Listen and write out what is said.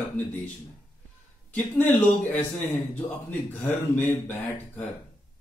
अपने देश में कितने लोग ऐसे हैं जो अपने घर में बैठकर।